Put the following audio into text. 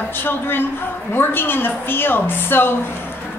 Children working in the field. So.